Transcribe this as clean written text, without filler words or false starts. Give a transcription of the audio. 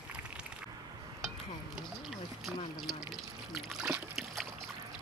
Manda, manda.